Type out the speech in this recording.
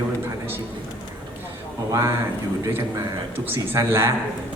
เป็น partnership ดีกว่าครับเพราะว่าอยู่ด้วยกันมาทุกซีซั่นแล้ว